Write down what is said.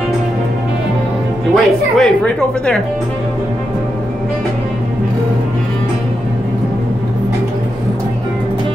You wave, wave right over there.